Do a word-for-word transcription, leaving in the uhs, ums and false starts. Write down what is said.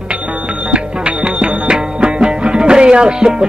Bir yaxshi.